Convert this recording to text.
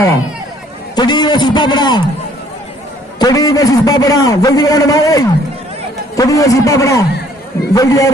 चढ़ी वर्सेस पापड़ा, चढ़ी वर्सेस पापड़ा, जल्दी ग्राउंड में आ गई। चढ़ी वर्सेस पापड़ा जल्दी।